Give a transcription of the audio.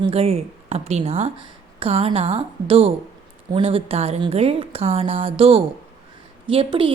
அப்படின்னா கானா தோ. உணவு தாருங்கள், கானா தோ. எப்படி?